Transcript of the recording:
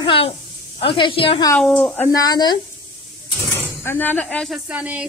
Okay, here have another ultrasonic.